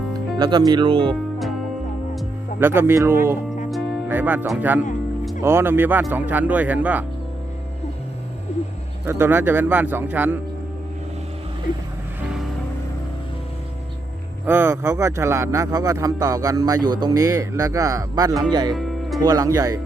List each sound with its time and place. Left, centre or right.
0.3 s speech: centre
2.1 s speech: centre
9.0 s speech: centre
14.4 s speech: centre
18.7 s music: centre
19.2 s speech: centre